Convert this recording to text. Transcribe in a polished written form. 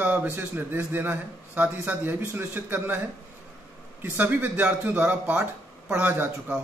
का विशेष निर्देश देना है। साथ ही साथ यह भी सुनिश्चित करना है कि सभी विद्यार्थियों द्वारा पाठ पढ़ा जा चुका हो।